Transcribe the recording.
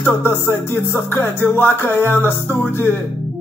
Кто-то садится в Кадиллак, а я на студии.